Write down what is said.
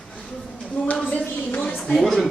Ну ми розуміємо, ну не з тим. Кожен.